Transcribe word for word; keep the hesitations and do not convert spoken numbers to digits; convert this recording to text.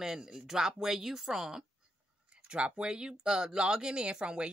And drop where you from. Drop where you uh, logging in from, where.